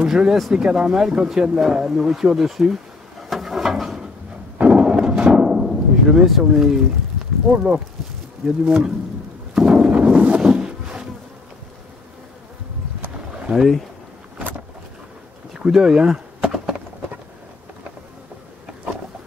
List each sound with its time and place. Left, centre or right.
0.0 s speech: centre
4.6 s a sound: right
5.6 s timpani: centre
6.2 s speech: centre
8.6 s speech: centre
9.6 s a sound: centre
15.5 s chop: centre